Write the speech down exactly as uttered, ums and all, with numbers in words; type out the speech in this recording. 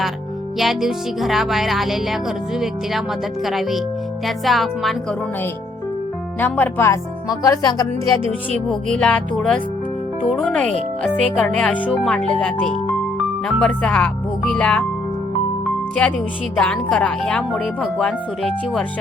या दिवशी घराबाहेर आलेल्या गरजू व्यक्तीला मदत करावी, त्याचा अपमान करू नये. नंबर पाच, मकर संक्रांतीच्या दिवशी भोगीला तुळस तोडू नये. असे करणे अशुभ मानले जाते. नंबर सहा, भोगीला च्या दिवशी दान करा. यामुळे भगवान सूर्याची वर्षा.